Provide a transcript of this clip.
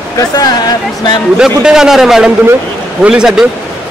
कसं आहात मॅम? उद्या कुठे जाणार आहे मॅडम तुम्ही होलीसाठी?